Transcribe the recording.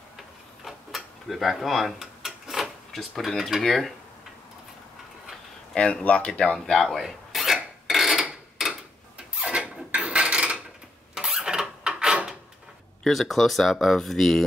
Put it back on. Just put it in through here and lock it down that way. Here's a close-up of the